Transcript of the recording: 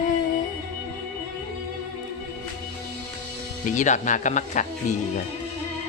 เดี๋ยวอีดอทมาก็มากัดบีเลย